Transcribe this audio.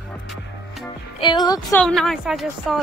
It looks so nice. I just saw.